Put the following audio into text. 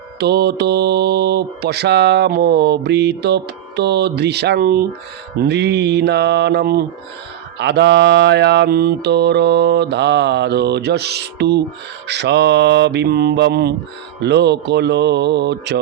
ততো পশামবৃতপ্তদৃশাং নৃণানম আদায়ান্তরধাদজস্তু সবিম্বম লোকলোচনম।